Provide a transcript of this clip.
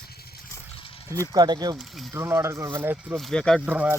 ফ্লিপকার্টে কেউ drone order করবে না, পুরো বেকার ড্রোন।